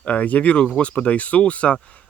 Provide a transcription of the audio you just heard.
Я вірую в Господа Ісуса.